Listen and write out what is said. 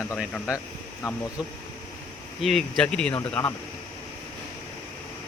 തുടങ്ങിയിട്ടുണ്ട്. അമ്മൂസും ഈ ജഗ്ഗിരിക്കുന്നതുകൊണ്ട് കാണാൻ പറ്റും.